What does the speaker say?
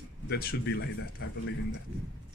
That should be like that. I believe in that.